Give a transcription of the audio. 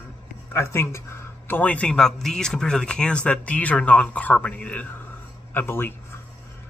I think the only thing about these compared to the cans is that these are non-carbonated, I believe.